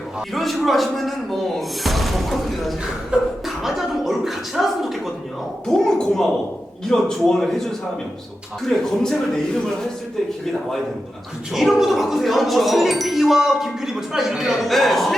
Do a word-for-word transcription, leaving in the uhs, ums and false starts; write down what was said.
이런 식으로 하시면은 뭐 좋거든요, 사실은. 강아지가 좀 얼굴 같이 나왔으면 좋겠거든요. 너무 고마워. 이런 조언을 해준 사람이 없어. 그래, 검색을 내 이름을 했을 때 그게 나와야 되는구나. 그렇죠. 이름부터 바꾸세요. 뭐 그렇죠. 슬리피와 김규리 뭐 차라리 이름이라도. 네.